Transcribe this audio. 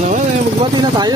Magbati na tayo.